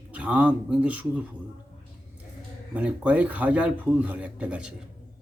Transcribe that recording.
ঝাঁক বেঁধে শুধু ফুল, মানে কয়েক হাজার ফুল ধরে একটা গাছে।